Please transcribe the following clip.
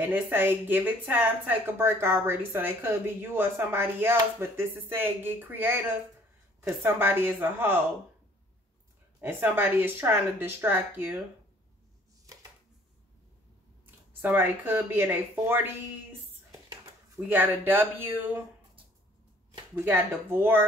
And it say, give it time, take a break already. So they could be you or somebody else. But this is saying get creative because somebody is a hoe. And somebody is trying to distract you. Somebody could be in their 40s. We got a W. We got divorce.